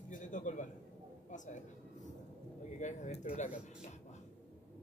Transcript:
Yo te toco el balón. Pasa acá. Para que caiga dentro de la caja. Va, va.